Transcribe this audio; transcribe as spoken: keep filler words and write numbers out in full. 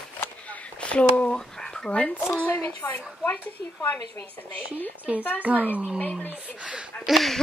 Floral Princess. I've also been trying quite a few primers recently. So She is the first one is the Maybelline Instant.